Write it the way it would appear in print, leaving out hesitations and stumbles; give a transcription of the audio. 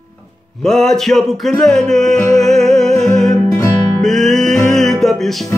Μάτια που κλαίνε, μην τα πιστεύεις.